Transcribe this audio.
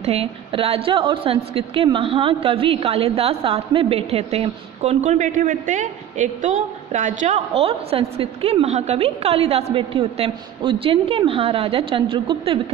थे। राजा और संस्कृत के महाकवि कालिदास साथ में बैठे थे। कौन कौन बैठे हुए थे? एक तो राजा और संस्कृत के महाकवि कालिदास बैठे होते हैं। उज्जैन के महाराजा चंद्रगुप्त।